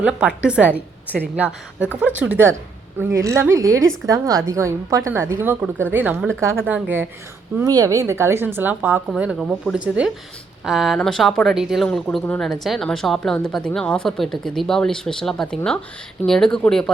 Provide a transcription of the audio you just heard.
பட்டு சாரீ, சரிங்களா? அதுக்கப்புறம் சுடிதார். நீங்கள் எல்லாமே லேடிஸ்க்கு தாங்க அதிகம் இம்பார்ட்டன்ட் அதிகமாக கொடுக்குறதே நம்மளுக்காக தாங்க. உண்மையாகவே இந்த கலெக்ஷன்ஸ் எல்லாம் பார்க்கும்போது எனக்கு ரொம்ப பிடிச்சது. நம்ம ஷாப்போட டீட்டெயிலும் உங்களுக்கு கொடுக்கணும்னு நினச்சேன். நம்ம ஷாப்பில் வந்து பார்த்திங்கன்னா ஆஃபர் போயிட்டுருக்கு. தீபாவளி ஸ்பெஷலாக பார்த்திங்கன்னா நீங்கள் எடுக்கக்கூடிய.